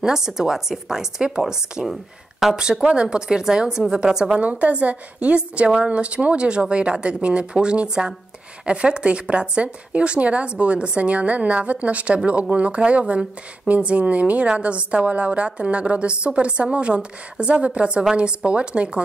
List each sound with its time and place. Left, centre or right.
0.0 s speech: centre
4.4 s a woman's voice: right